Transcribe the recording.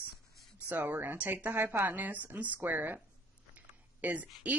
So we're going to take the hypotenuse and square it, is